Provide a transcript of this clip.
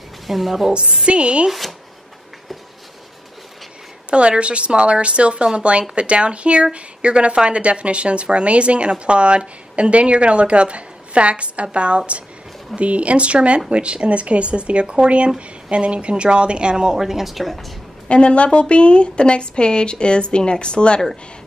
In level C, the letters are smaller, still fill in the blank, but down here you're going to find the definitions for amazing and applaud, and then you're going to look up facts about the instrument, which in this case is the accordion, and then you can draw the animal or the instrument. And then level B, the next page is the next letter.